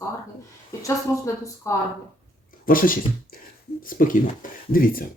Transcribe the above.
Скарги. Під час розгляду скарги. Ваша честь, спокійно. Дивіться.